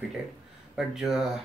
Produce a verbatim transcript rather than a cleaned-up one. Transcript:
But.